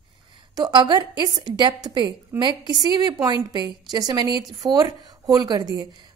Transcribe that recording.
तो अगर इस डेप्थ पे मैं किसी भी पॉइंट पे, जैसे मैंने ये 4 होल कर दिए,